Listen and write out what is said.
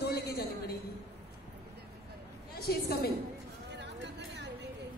दो लेके जानी पड़ेगी। Yeah, she is coming.